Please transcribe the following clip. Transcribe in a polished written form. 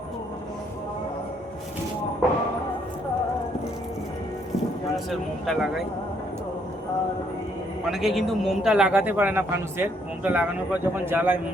ফানুসের মোমটা লাগাই। অনেকে কিন্তু মোমটা লাগাতে পারে না ফানুসের। মোমটা লাগানোর পর যখন জ্বালায়,